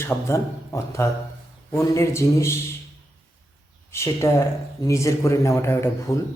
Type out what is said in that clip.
সাবধান, অর্থাৎ অন্যের জিনিস সেটা নিজের করে নেওয়াটা ওটা ভুল।